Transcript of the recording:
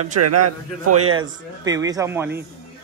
Trinidad, 4 years. Pay we some money.